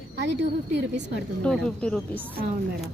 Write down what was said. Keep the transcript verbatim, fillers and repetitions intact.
అది two fifty rupees పడుతుంది. Two fifty rupees. అవును మేడం.